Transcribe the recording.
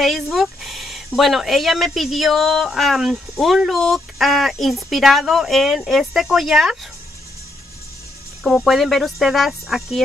Facebook. Bueno, ella me pidió un look inspirado en este collar. Como pueden ver ustedes, aquí.